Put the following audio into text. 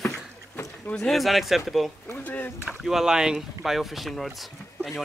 It was him. It is unacceptable. It was him. You are lying by your fishing rods and your